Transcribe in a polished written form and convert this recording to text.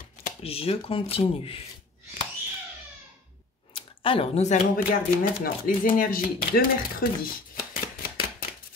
Je continue. Alors, nous allons regarder maintenant les énergies de mercredi.